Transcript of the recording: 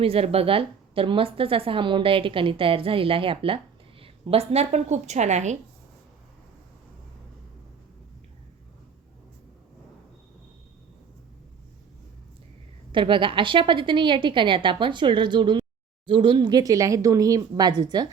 तुम्ही जर बघाल तर मस्तच असा हा मोंडा या ठिकाणी तयार झालेला आहे आपला. बसणार पण खूप छान आहे. तर बघा अशा पद्धतीने या ठिकाणी आता आपण शोल्डर जोडून घेतलेलं आहे दोन्ही बाजूचं.